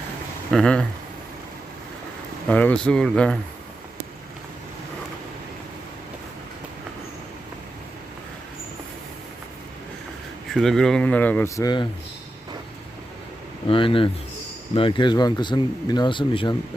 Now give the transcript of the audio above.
Aha. Arabası burada. Şurada bir oğlumun arabası. Aynen. Merkez Bankası'nın binası mı?